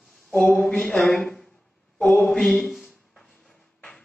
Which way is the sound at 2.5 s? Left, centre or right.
Centre.